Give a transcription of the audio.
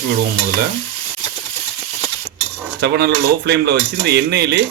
விடுவோம். முதல்ல ஸ்டவ்வை நல்லா லோ ஃப்ளேமில் வச்சு இந்த எண்ணெயிலே